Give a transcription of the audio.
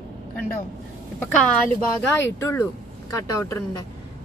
കണ്ടോ, ഇപ്പൊ കാലുഭാഗമായിട്ടുള്ളൂ കട്ടൗട്ടറിന്റെ.